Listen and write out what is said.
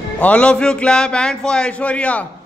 All of you clap and for Aishwarya.